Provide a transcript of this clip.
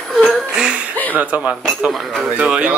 No está mal, no está mal. Te doy.